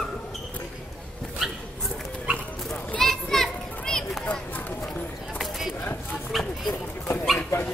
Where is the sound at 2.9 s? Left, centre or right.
Centre.